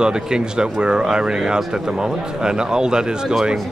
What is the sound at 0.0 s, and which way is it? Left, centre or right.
Speech, centre.